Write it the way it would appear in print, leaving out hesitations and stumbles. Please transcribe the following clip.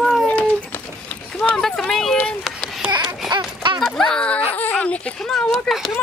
Come on, Becca Man. Come on. Come on, Walker. Come